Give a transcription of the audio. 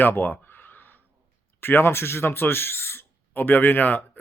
Diabła. Ja wam przeczytam coś z objawienia.